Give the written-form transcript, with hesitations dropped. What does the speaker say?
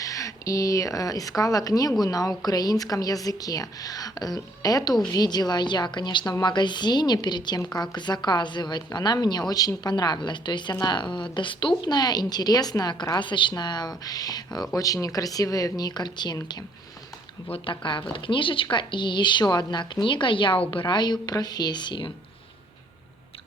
И искала книгу на украинском языке. Эту увидела я, конечно, в магазине перед тем, как заказывать. Она мне очень понравилась. То есть она доступная, интересная, красочная, очень красивые в ней картинки. Вот такая вот книжечка. И еще одна книга «Я обираю профессию».